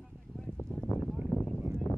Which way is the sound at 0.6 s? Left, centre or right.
Left.